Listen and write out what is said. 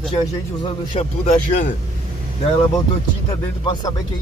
Tinha gente usando o shampoo da Jana. Daí ela botou tinta dentro pra saber quem